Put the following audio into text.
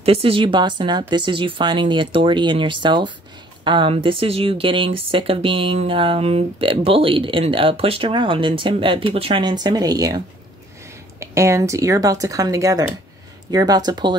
This is you bossing up. This is you finding the authority in yourself. This is you getting sick of being bullied and pushed around and people trying to intimidate you. And you're about to come together. You're about to pull